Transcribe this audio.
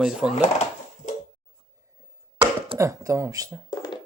Telefonda. Heh, tamam işte.